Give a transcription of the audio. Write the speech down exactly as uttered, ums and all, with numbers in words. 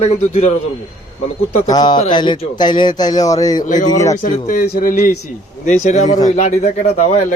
কিন্তু দুইটারও ধরবো, মানে কুত্তা তো কুত্তারা হ্যাঁ, তাইলে বুঝছো? তাইলে তাইলে ওরে ওইদিকে রাখতে এই সাইডে লিয়েছি, এই সাইডে আবার ওই লাঠি দা কেটা দাওয়া।